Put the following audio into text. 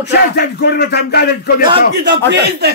Przestań, kurwa, tam gadać, kobieto! Zamknij to pizdę!